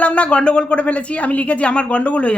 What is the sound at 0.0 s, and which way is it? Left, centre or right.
Speech, left.